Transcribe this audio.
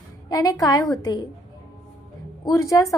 याने काय होते? ऊर्जा.